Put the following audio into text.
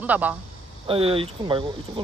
봐. 아, 예, 이쪽 손 말고 이쪽 손.